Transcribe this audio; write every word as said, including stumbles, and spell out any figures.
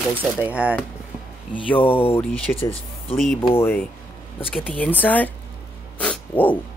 They said they had. Yo, these shits is Flea Boy. Let's get the inside. Whoa.